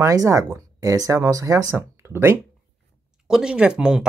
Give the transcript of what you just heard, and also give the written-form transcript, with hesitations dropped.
Mais água. Essa é a nossa reação, tudo bem? Quando a gente vai montar